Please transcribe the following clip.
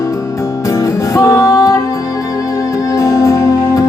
ฝน